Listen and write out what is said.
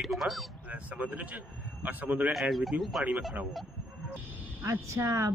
गुमा समुद्र च और समुद्र का ऐंच बिटि वू पाणी मा खड़ा हुआं। अच्छा।